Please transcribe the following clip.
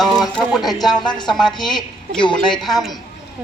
ตอนพระพุทธเจ้านั่งสมาธิอยู่ในถ้ำ